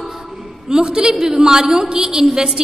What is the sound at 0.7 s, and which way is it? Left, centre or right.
A woman's voice, right.